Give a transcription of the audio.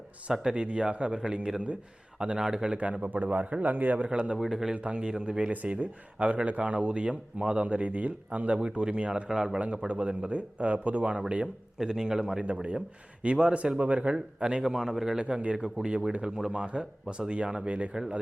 சட்ட ரீதியாக அவர்கள் இங்கிருந்து அந்த நாடுகளுக்கு அனுப்பப்படுவார்கள். அங்கே அவர்கள் அந்த வீடுகளில் தங்கியிருந்து வேலை செய்து அவர்களுக்கான ஊதியம் மாதாந்த ரீதியில் அந்த வீட்டு உரிமையாளர்களால் வழங்கப்படுவது என்பது பொதுவான விடயம். இது நீங்களும் அறிந்த விடயம். இவ்வாறு செல்பவர்கள் அநேகமானவர்களுக்கு அங்கே இருக்கக்கூடிய வீடுகள் மூலமாக வசதியான வேலைகள்,